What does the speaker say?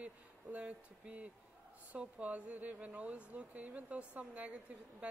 Learn to be so positive and always looking, even though some negative, bad.